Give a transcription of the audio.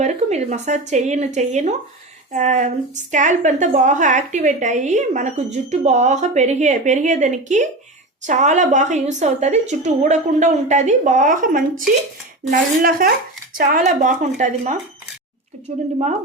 వరకు మీరు మసాజ్ చెయ్యను స్కాల్ప్ అంతా బాగా యాక్టివేట్ అయ్యి మనకు జుట్టు బాగా పెరిగేదానికి చాలా బాగా యూస్ అవుతుంది. జుట్టు ఊడకుండా ఉంటుంది, బాగా మంచి నల్లగా చాలా బాగుంటుంది మా. చూడండి మా.